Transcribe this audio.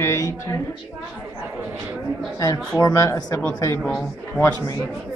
Create and format a simple table. Watch me.